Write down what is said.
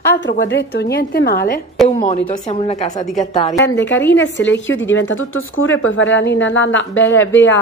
Altro quadretto niente male e un monito, siamo nella casa di Gattari. Tende carine, se le chiudi diventa tutto scuro e puoi fare la ninna nanna bene.